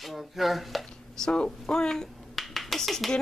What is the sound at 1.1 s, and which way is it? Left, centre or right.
Speech, left.